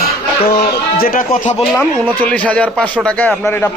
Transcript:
তো যেটা কথা বললাম, 39,500 টাকায় আপনার এটা।